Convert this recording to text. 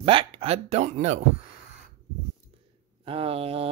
Back? I don't know.